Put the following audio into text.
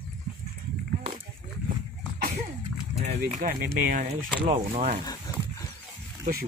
Vim koj me me no, saib loj no. Koj sim.